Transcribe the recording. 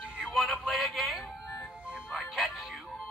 Do you want to play a game? If I catch you,